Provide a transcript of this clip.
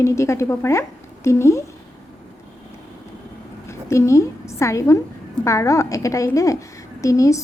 তিনি দি কাটিব পাৰে। 3 3 4 গুণ 12, একেটা আহিলে। তিনি।